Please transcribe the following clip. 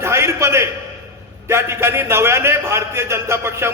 जाहीरपणे त्या ठिकाणी नव्याने भारतीय जनता पक्षा.